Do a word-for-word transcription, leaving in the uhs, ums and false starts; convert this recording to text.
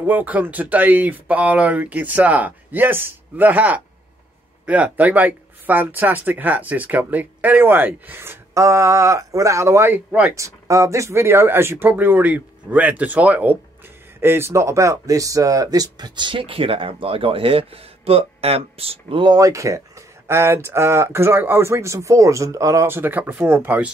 Welcome to Dave Barlow Guitar. Yes, the hat. Yeah, they make fantastic hats, this company. Anyway, uh, with that out of the way, right. Uh, this video, as you probably already read the title, is not about this, uh, this particular amp that I got here, but amps like it. And because uh, I, I was reading some forums and, and answered a couple of forum posts.